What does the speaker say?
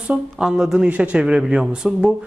Musun? Anladığını işe çevirebiliyor musun? Bu